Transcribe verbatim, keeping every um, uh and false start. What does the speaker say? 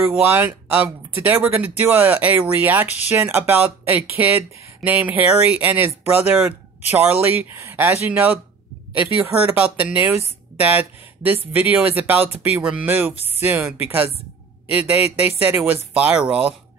Everyone. Um, today we're going to do a, a reaction about a kid named Harry and his brother Charlie. As you know, if you heard about the news, that this video is about to be removed soon because it, they, they said it was viral.